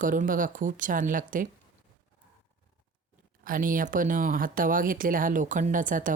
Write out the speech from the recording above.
करून बघा, खूप छान लागते. आणि आपण हा तवा घेतलेला, हा लोखंडाचा तवा.